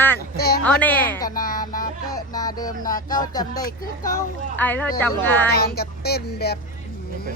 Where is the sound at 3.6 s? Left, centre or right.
Left.